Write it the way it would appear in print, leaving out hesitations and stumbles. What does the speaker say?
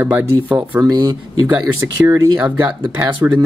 By default for me. You've got your security. I've got the password in